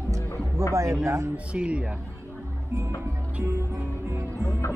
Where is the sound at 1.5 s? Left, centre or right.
Centre.